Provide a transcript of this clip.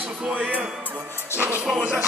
4 a.m. So much fun was I.